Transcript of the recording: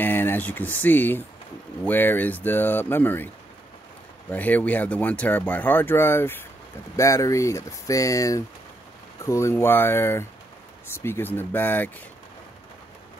And as you can see, where is the memory? Right here we have the 1 terabyte hard drive, got the battery, got the fan, cooling wire, speakers in the back.